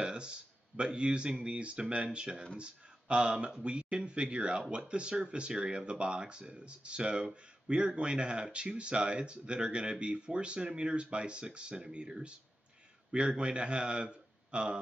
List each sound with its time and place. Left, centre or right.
0.0 s a man's voice: right